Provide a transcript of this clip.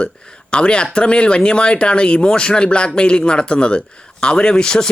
അവരെ അത്രമേൽ വന്യമായിട്ടാണ് emotional black mailing നടത്തുന്നത്. അവരെ.